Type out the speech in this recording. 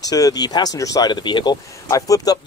To the passenger side of the vehicle, I flipped up